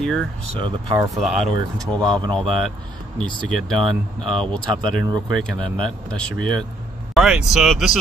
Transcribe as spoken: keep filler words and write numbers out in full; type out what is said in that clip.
Here, so the power for the idle air control valve and all that needs to get done. Uh, we'll tap that in real quick, and then that, that should be it. All right, so this is